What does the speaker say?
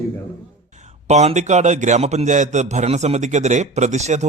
പാണ്ടിക്കാട് ഗ്രാമപഞ്ചായത്ത് ഭരണസമിതിക്കെതിരെ പ്രതിഷേധ.